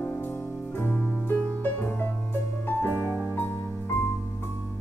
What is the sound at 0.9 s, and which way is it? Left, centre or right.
Music, centre.